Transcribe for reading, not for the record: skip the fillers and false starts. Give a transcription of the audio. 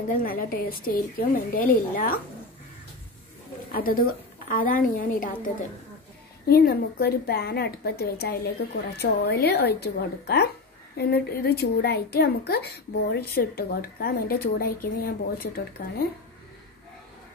നല്ല ടേസ്റ്റ് ആയിരിക്കും. എന്റെ കയ്യിലില്ല, അതാണ് ഞാൻ ഇടാത്തത്. ഇനി നമുക്കൊരു പാൻ അടുപ്പത്ത് വെച്ച് അതിലേക്ക് കുറച്ച് ഓയിൽ ഒഴിച്ച് കൊടുക്കാം. എന്നിട്ട് ഇത് ചൂടായിട്ട് നമുക്ക് ബോൾസ് ഇട്ട് കൊടുക്കാം. എന്റെ ചൂടായിക്കുന്ന ഞാൻ ബോൾസ് ഇട്ട് കൊടുക്കുകയാണ്.